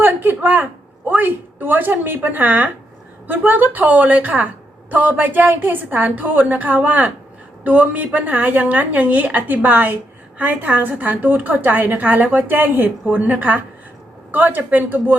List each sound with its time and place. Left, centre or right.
0.0 s a man's voice: right